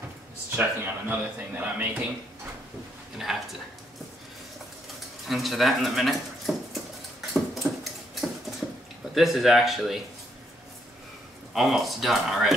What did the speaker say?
Just checking on another thing that I'm making. Gonna have to tend to that in a minute. But this is actually almost done already.